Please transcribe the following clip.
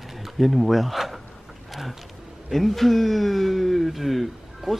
얘는 뭐야? 앰프를.